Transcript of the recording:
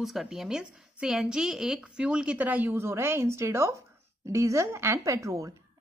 करती है। Means CNG एक फ्यूल की तरह यूज हो रहा है instead of diesel and petrol.